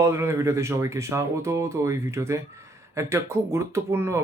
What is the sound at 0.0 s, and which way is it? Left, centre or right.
Speech, centre.